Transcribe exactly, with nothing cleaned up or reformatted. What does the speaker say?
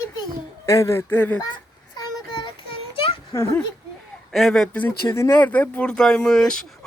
Evet evet. Sen bırakınca o gitmiyor. Evet, bizim kedi nerede? Buradaymış.